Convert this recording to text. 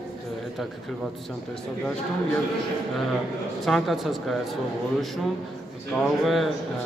Հետաքրքրվածության տեսադաշտում եւ ցանկացած կայացվող որոշում կարող է։